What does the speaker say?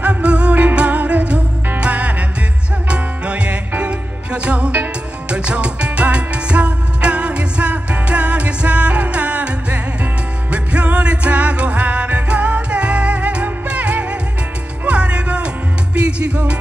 아무리 말해도 화난 듯한 너의 그 표정, 널 정말 사랑해 사랑해 사랑하는데 왜 변했다고 하는 건데, 왜 화내고 삐지고.